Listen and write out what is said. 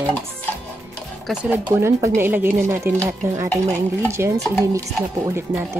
Kasunod po nun, pag nailagay na natin lahat ng ating mga ingredients, i-mix na po ulit natin.